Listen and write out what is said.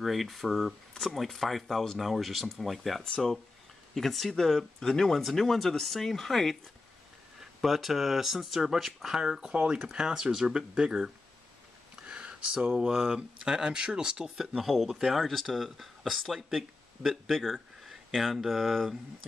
Grade for something like 5,000 hours or something like that. So you can see the new ones. The new ones are the same height, but since they're much higher quality capacitors, they're a bit bigger. So I'm sure it'll still fit in the hole, but they are just a slight bit bigger. And